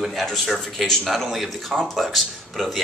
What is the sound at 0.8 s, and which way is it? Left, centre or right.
Speech, centre.